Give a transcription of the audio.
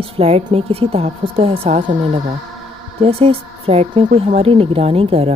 इस फ्लैट में किसी तहफ़्फ़ुज़ का एहसास होने लगा, जैसे इस फ्लैट में कोई हमारी निगरानी कर रहा।